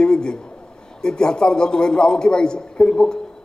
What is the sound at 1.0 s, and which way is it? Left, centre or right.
A man's voice, centre.